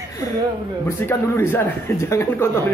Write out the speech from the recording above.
Bersihkan dulu di sana, jangan kotor.